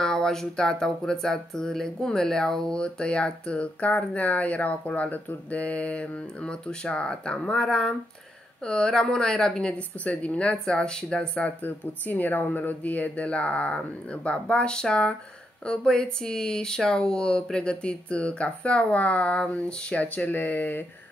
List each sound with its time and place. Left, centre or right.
0.0 s speech: centre
10.0 s speech: left
11.6 s speech: left